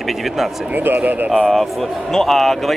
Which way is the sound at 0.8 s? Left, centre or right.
Right.